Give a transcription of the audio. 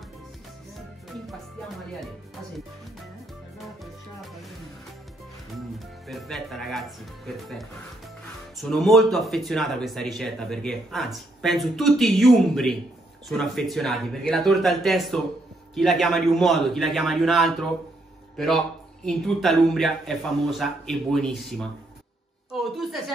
Impastiamo ale ale. Perfetta ragazzi, perfetta. Sono molto affezionata a questa ricetta perché, anzi, penso tutti gli umbri sono affezionati, perché la torta al testo, chi la chiama di un modo, chi la chiama di un altro, però in tutta l'Umbria è famosa e buonissima. Oh, tu stai